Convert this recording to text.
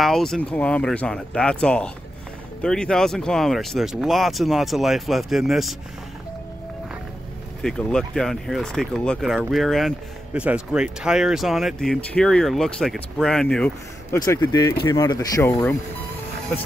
Kilometers on it, that's all. 30,000 kilometers, so there's lots and lots of life left in this. Take a look down here. Let's take a look at our rear end. This has great tires on it. The interior looks like it's brand new. Looks like the day it came out of the showroom. Let's